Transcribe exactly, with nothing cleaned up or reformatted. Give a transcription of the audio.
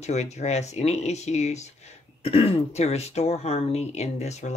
To address any issues to restore harmony in this relationship.